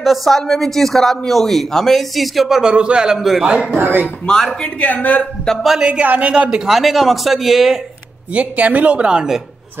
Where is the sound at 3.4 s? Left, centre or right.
Centre.